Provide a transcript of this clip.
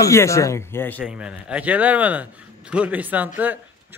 Yashang, yashang mana. Akalar, mana 4-5 santi.